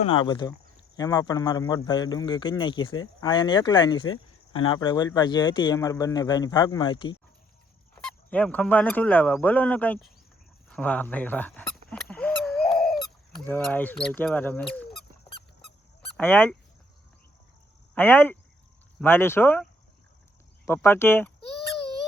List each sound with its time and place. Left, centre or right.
0.0 s speech: centre
7.9 s speech: centre
10.7 s a sound: centre
13.7 s speech: centre
16.1 s speech: centre
17.9 s speech: centre
20.7 s speech: centre